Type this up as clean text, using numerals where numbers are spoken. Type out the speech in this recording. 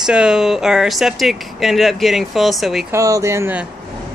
So our septic ended up getting full, so we called in the